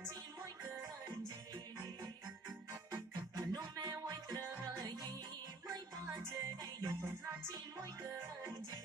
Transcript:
Cine moi gândi? Cât pe lume oi trăi, măi bage, eu tot la cine moi gândi.